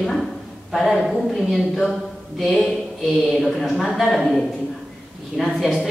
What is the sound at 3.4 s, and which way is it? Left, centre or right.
A man's voice, centre.